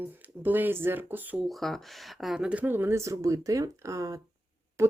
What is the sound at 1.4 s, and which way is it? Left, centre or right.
Speech, centre.